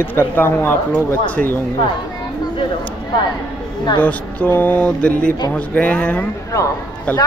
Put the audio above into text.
करता हूँ आप लोग अच्छे ही होंगे। दोस्तों दिल्ली पहुँच गए हैं हम। कल।